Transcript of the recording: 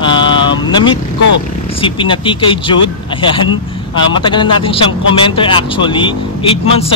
Na-meet ko si Pinatikay Jude. Ayan. Matagal na natin siyang commenter actually. 8 months.